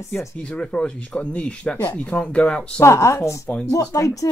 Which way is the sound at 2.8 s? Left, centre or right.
Left.